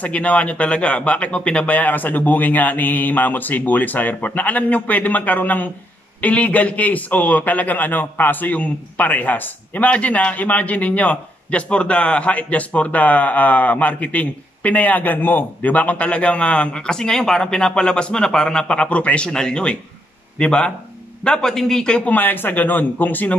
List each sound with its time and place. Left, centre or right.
0.0 s a man's voice: left
22.1 s speech: left